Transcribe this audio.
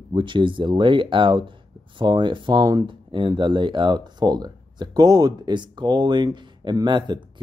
which is the layout found in the layout folder. The code is calling a method.